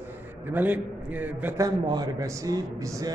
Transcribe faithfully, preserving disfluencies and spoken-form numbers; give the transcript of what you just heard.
Deməli, Vətən müharibəsi bizə